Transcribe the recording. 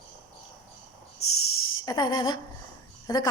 അതാ അതാ അതാ. അത്.